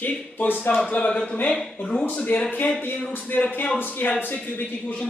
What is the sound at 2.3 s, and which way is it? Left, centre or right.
Speech, left.